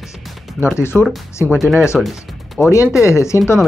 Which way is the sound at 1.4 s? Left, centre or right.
Right.